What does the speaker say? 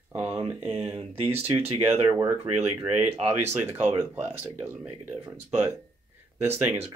And these two together work really great. Obviously, the color of the plastic doesn't make a difference, but this thing is